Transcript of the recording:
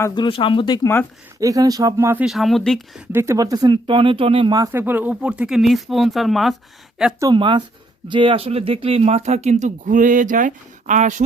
মাছগুলো সামুদ্রিক মাছ, এখানে সব মাছই সামুদ্রিক। দেখতে পারতেছেন টনে টনে মাছ, একবারে উপর থেকে নিচ পর্যন্ত মাছ। এত মাছ যে আসলে দেখলেই মাথা কিন্তু ঘুরে যায়। আর।